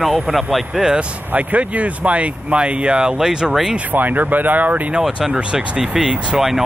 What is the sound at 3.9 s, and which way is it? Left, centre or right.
Speech, right.